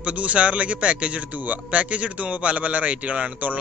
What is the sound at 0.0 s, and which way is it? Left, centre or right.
A man's voice, right.